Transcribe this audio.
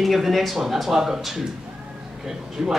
Of the next one. That's why I've got two. Okay, two.